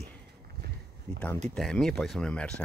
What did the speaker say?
di tanti temi e poi sono emerse.